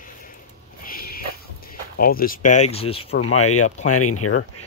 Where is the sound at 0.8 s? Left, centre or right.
Left.